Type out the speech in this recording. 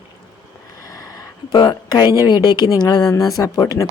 അപ്പോൾ കഴിഞ്ഞ വീഡിയോയ്ക്ക് നിങ്ങൾ തന്ന സപ്പോർട്ടിന്.